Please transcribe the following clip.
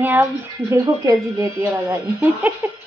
अब देखो कैसी बैठी है रजाई में।